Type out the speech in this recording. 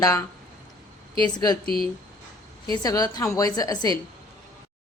केस गळती हे सगळं थांबवायचं असेल.